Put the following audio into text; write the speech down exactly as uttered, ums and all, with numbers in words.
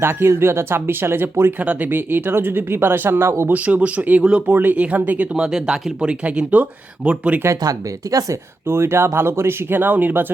দাখিল দুই হাজার ছাব্বিশ সালে যে পরীক্ষাটা দেবে, এটারও যদি প্রিপারেশান নাও, অবশ্যই অবশ্যই এগুলো পড়লে এখান থেকে তোমাদের দাখিল পরীক্ষায় কিন্তু বোর্ড পরীক্ষায় থাকবে, ঠিক আছে? তো এটা ভালো করে শিখে নাও। নির্বাচন।